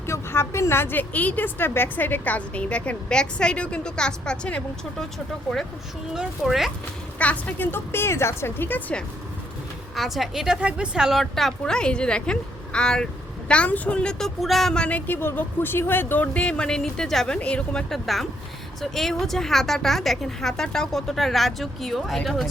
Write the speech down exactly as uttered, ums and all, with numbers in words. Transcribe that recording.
কেউ ভাববেন না যে এই ড্রেসটা ব্যাক সাইডে কাজ নেই। দেখেন, ব্যাক সাইডেও কিন্তু কাজ পাচ্ছেন এবং ছোট ছোট করে খুব সুন্দর করে কাজটা কিন্তু পেয়ে যাচ্ছেন, ঠিক আছে? আচ্ছা, এটা থাকবে সালোয়ারটা আপুরা, এই যে দেখেন। আর দাম শুনলে তো পুরা মানে কি বলবো, খুশি হয়ে দৌড় দিয়ে মানে নিতে যাবেন, এরকম একটা দাম। সো এই হচ্ছে হাতাটা, দেখেন হাতাটাও কতটা রাজকীয়। এটা হচ্ছে।